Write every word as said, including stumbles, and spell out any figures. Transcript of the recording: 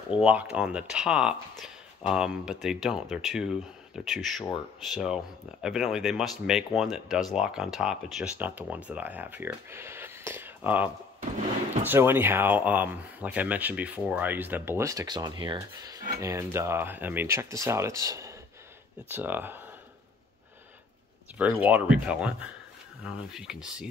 Locked on the top, um, but they don't. They're too they're too short. So evidently they must make one that does lock on top. It's just not the ones that I have here. Uh, so anyhow, um, like I mentioned before, I use the Ballistix on here, and uh, I mean, check this out. It's it's uh it's very water repellent. I don't know if you can see.